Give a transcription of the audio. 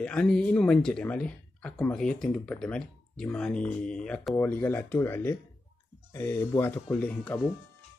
Ani inuman jedhe malee, akkuma kiyyatti hin dubbadhe malee, jimaan akka waliigalaatti yoo ilaalle bu'aa tokkollee hin qabu.